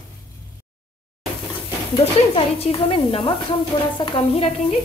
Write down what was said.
दोस्तों इन सारी चीज़ों में नमक हम थोड़ा सा कम ही रखेंगे।